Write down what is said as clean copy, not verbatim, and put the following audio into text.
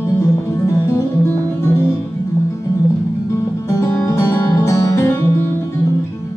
(no speech)